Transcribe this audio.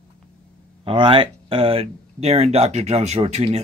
All right, Darren, Dr. Drums Rotino,